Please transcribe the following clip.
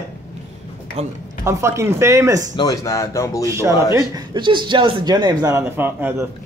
I'm fucking famous. No, he's not. Don't believe the lies. Shut up. You're just jealous that your name's not on the phone.